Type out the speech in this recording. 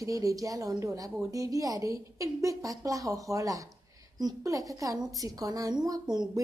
Ɖe ɖevia lɔ ŋɖe o la be o ɖevia ɖe egbe kpakpla xɔxɔ la ŋkple kaka nu ti kɔ na nua kpo ŋgbe.